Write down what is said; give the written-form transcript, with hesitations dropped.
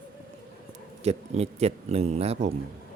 7มี71นะครับผม